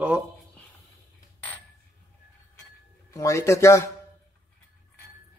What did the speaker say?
Đó. Ngoài tẹt ra.